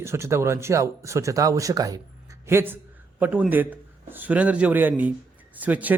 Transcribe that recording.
स्वच्छतागृहांची स्वच्छता आवश्यक आहे, हेच पटवून देत सुरेंद्र जेवरे यांनी स्वच्छ.